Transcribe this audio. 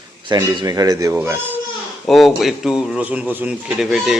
Sandwich মেকারে দেবো ব্যাস। ও একটু রসুন ফসুন কেটে ফেটে।